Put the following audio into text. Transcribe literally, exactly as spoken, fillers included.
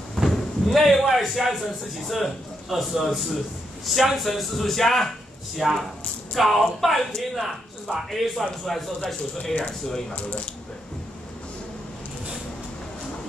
内外相乘是几次？二十二次。相乘次数相加，搞半天啊，就是把 A 算出来之后再求出 A 两次而已嘛，对不对？对。